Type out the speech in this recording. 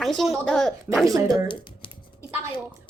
당신 너 당신 너. 이따가요.